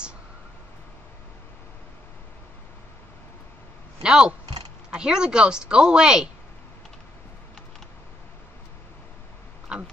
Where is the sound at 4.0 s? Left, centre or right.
Centre.